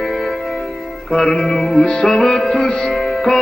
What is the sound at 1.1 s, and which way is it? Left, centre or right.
Music, centre.